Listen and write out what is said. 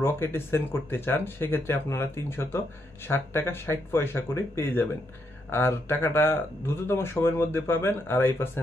রকেটে send করতে চান, সেক্ষেত্রে আপনারা 360 টাকা 60 পয়সা করে পেয়ে যাবেন। আর টাকাটা দ্রুততম সময়ের মধ্যে পাবেন, 2.5%